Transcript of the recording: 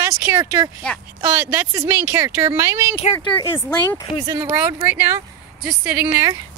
Best character. Yeah. That's his main character. My main character is Link, who's in the road right now, just sitting there.